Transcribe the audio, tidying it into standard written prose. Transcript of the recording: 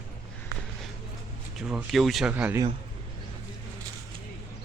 જુઓ કેવું છે ખાલી.